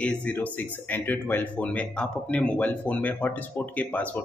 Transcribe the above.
A06 Android mobile phone में आप अपने मोबाइल फ़ोन में हॉटस्पॉट के पासवर्ड।